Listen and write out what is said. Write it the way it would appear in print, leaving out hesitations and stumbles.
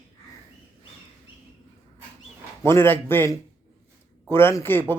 মনে রাখবেন, কোরআনকে।